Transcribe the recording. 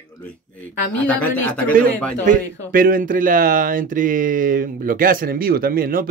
Luis. A mí dame un instrumento, dijo. Pero entre lo que hacen en vivo también, ¿no?